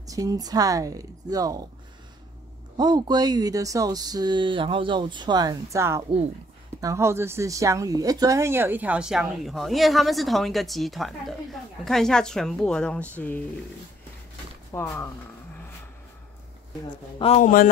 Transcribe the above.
青菜肉，哦，鲑鱼的寿司，然后肉串、炸物，然后这是香鱼。哎，昨天也有一条香鱼哈，因为他们是同一个集团的。我看一下全部的东西，哇！啊，我们。